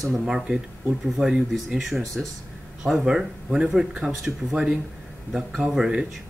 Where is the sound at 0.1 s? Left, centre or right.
Centre.